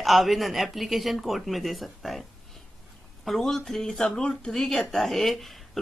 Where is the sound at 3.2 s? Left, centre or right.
Centre.